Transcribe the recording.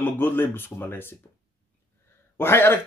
Goodley isku malaysibo. Waxay aragtay.